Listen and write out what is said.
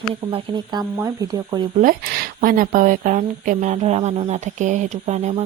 কোনোবাখিনি কাম মই ভিডিঅ' কৰিবলৈ মই নাপাওঁৱেই, কাৰণ কেমেৰা ধৰা মানুহ নাথাকে। সেইটো কাৰণে মই।